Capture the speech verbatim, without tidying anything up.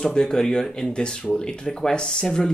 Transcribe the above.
Of their career in this role. It requires several